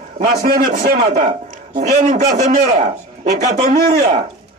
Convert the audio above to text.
Μας λένε ψέματα. Βγαίνουν κάθε μέρα εκατομμύρια.